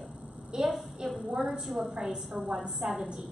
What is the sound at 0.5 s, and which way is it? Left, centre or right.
A woman's voice, centre.